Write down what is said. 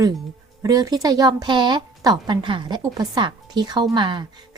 รือเลือกที่จะยอมแพ้ต่อปัญหาและอุปสรรคที่เข้ามา